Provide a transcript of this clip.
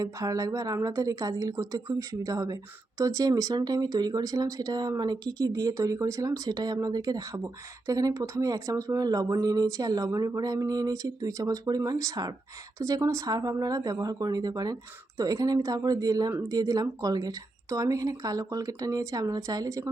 ভালো লাগবে আর আপনাদের এই কাজগুলি করতে খুবই সুবিধা হবে। তো যে মিশ্রণটা আমি তৈরি করেছিলাম সেটা মানে কী কী দিয়ে তৈরি করেছিলাম সেটাই আপনাদেরকে দেখাবো। তো এখানে প্রথমে 1 চামচ পরিমাণ লবণ নিয়ে নিয়েছি, আর লবণের পরে আমি নিয়ে নিয়েছি 2 চামচ পরিমাণ সার্ফ। তো যে কোনো সার্ফ আপনারা ব্যবহার করে নিতে পারেন। তো এখানে আমি তারপরে দিয়ে দিলাম কলগেট। তো আমি এখানে কালো কলগেটটা নিয়েছি, আপনারা চাইলে যে কোনো